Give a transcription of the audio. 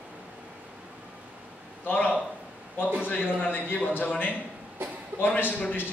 तर पत्रुस र यूहन्नाले के भन्छ भने परमेश्वरको दृष्टि।